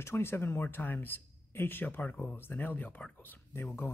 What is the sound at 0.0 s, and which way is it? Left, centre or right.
Speech, left.